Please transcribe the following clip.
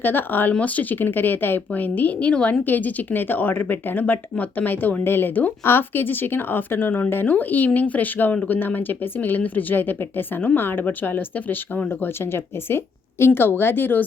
కదా, almost chicken curry అయితే అయిపోయింది. నేను 1 కేజీ చికెన్ అయితే ఆర్డర్ పెట్టాను, బట్ మొత్తం అయితే వండేయలేదు. Half KG chicken afternoon వండాను. ఈవినింగ్ ఫ్రెష్గా వండుకుందామని చెప్పేసి మిగిలింది ఫ్రిడ్జ్లో అయితే పెట్టేశాను. మా ఆడపడుచు వాళ్ళు వస్తే ఫ్రెష్గా వండుకోవచ్చు అని చెప్పేసి. ఇంకా ఉగాది రోజు.